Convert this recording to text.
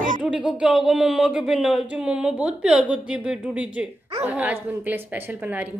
बेटूड़ी को क्या होगा मम्मा के बिना, जो मम्मा बहुत प्यार करती है बेटूड़ी से। और आज मैं उनके लिए स्पेशल बना रही हूँ।